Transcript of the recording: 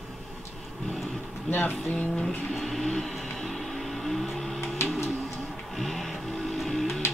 Nothing.